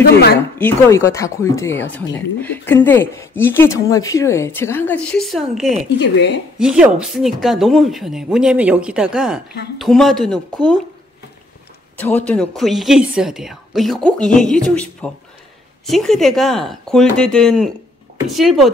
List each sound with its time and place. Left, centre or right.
0.6 s speech: centre
5.9 s speech: left
6.6 s a woman's voice: centre
12.0 s a woman's voice: centre